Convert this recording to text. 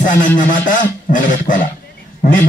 అన్న మాట నిలబెట్టుకోవాలా. మీ.